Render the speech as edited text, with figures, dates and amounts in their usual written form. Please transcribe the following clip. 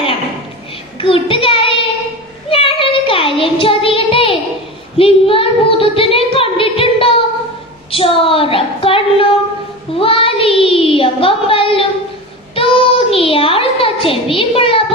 കൂട്ടുകാരെ, ഞാനൊരു കാര്യം ചോദിക്കട്ടെ? നിങ്ങൾ ഭൂതത്തിനെ കണ്ടിട്ടുണ്ടോ? ചോരക്കണ്ണും വലിയ കൊമ്പലും തൂങ്ങിയാടുന്ന ചെവിയുമുള്ള.